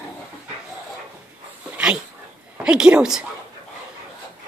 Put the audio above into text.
Hi. Hi, kiddos.